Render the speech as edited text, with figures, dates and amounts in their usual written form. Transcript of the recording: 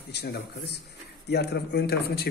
İçine de bakarız. Diğer taraf, ön tarafını çevir.